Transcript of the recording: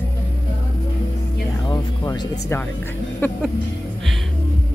Yeah, of course, it's dark.